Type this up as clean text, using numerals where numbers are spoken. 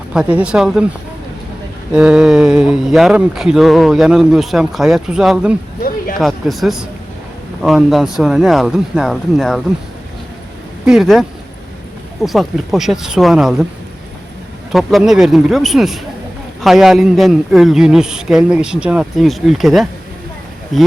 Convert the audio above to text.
Patates aldım. Yarım kilo yanılmıyorsam kaya tuzu aldım. Katkısız. Ondan sonra ne aldım? Ne aldım? Ne aldım? Bir de ufak bir poşet soğan aldım. Toplam ne verdim biliyor musunuz? Hayalinden öldüğünüz, gelmek için can attığınız ülkede.